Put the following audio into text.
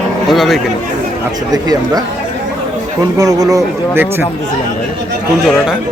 ওইভাবেই কেনেন। আচ্ছা, দেখি আমরা কোন কোনগুলো দেখছেন। কোন জোড়াটা?